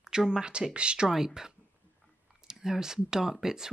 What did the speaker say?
dramatic stripe. There are some dark bits.